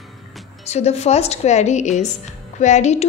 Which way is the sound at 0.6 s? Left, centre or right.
Left.